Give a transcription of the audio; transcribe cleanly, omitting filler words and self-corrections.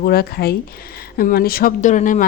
গুঁড়া খাই, মানে সব ধরনের।